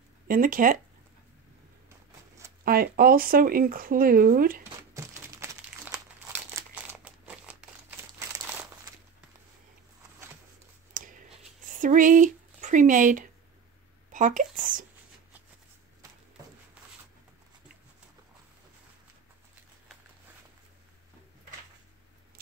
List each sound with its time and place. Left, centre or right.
0.3 s speech: right
2.6 s speech: right
4.9 s crumpling: centre
10.9 s a sound: right
11.8 s speech: right